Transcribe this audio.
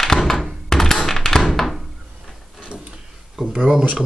Comprobamos